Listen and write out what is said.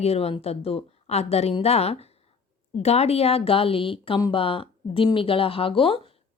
ಆಗಿರುವಂಥದ್ದು. ಆದ್ದರಿಂದ ಗಾಡಿಯ ಗಾಲಿ, ಕಂಬ, ದಿಮ್ಮಿಗಳ ಹಾಗೂ.